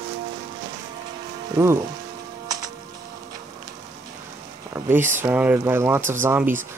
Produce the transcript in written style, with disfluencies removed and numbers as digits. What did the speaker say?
Ooh. Our base surrounded by lots of zombies.